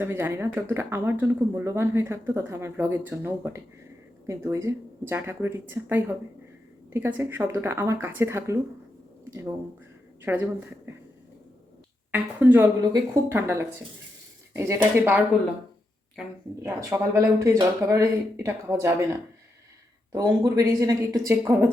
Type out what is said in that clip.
আমি জানি না। শব্দটা আমার জন্য খুব মূল্যবান হয়ে থাকতো, তথা আমার ব্লগের জন্যও বটে। কিন্তু ওই যে যা ঠাকুরের ইচ্ছা তাই হবে। ঠিক আছে, শব্দটা আমার কাছে থাকলো এবং সারা জীবন থাকবে। এখন জলগুলোকে খুব ঠান্ডা লাগছে, এই যেটাকে বার করলাম, কারণ সকালবেলায় উঠে জল খাবারে এটা খাওয়া যাবে না। তো অঙ্কুর বেরিয়েছে নাকি একটু চেক করার।